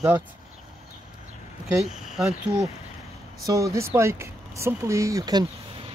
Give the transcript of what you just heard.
That. Okay, and so this bike, simply you can